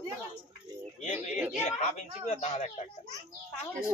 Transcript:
Half inch করে দাঁত একটা একটা।